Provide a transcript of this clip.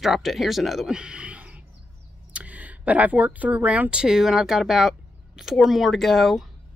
Dropped it. Here's another one. But I've worked through round two, and I've got about 4 more to go.